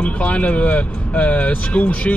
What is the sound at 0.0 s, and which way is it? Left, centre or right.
Speech, left.